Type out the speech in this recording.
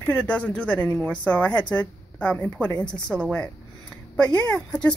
Computer doesn't do that anymore, so I had to import it into Silhouette. But yeah, I just